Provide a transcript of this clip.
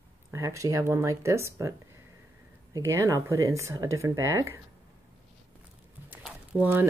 I actually have one like this, but again, I'll put it in a different bag. One